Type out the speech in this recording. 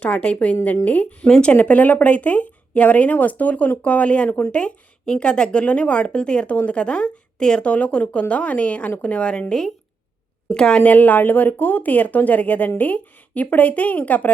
Start అయిపోయిందండి. మేము చిన్నపిల్లలప్పుడైతే ఎవరైనా వస్తువులు కొనుక్కోవాలి అనుకుంటే ఇంకా దగ్గరలోనే వాడపల్లి తీర్థం ఉంది కదా, తీర్థంలో కొనుక్కుందాం అని అనుకునేవారండి. ఇంకా నెలలాళ్ళ వరకు తీర్థం జరిగేదండి. ఇప్పుడైతే ఇంకా.